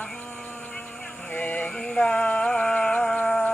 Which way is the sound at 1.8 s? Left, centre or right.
Centre.